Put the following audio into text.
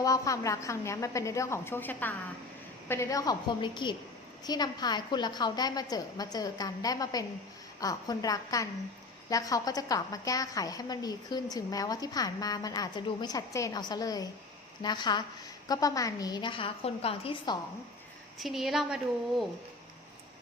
ว่าความรักครั้งนี้มันเป็นในเรื่องของโชคชะตา เป็นในเรื่องของพรหมลิขิตที่นำพาคุณและเขาได้มาเจอกัน ได้มาเป็นคนรักกัน และเขาก็จะกลับมาแก้ไขให้มันดีขึ้น ถึงแม้ว่าที่ผ่านมามันอาจจะดูไม่ชัดเจนเอาซะเลยนะคะ ก็ประมาณนี้นะคะ คนกองที่2ทีนี้เรามาดู